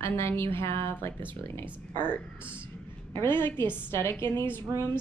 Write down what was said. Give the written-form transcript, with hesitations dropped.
And then you have like this really nice art. I really like the aesthetic in these rooms.